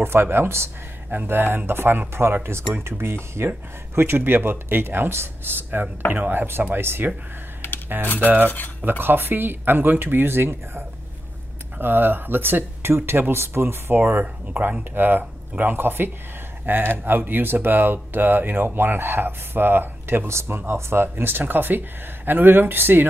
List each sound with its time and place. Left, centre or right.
0.0 s speech: right
6.1 s cutlery: right
6.6 s speech: right
8.2 s cutlery: right
8.5 s speech: left
9.0 s speech: right
20.2 s speech: right